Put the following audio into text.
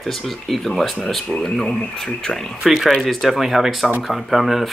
This was even less noticeable than normal through training. Pretty crazy, it's definitely having some kind of permanent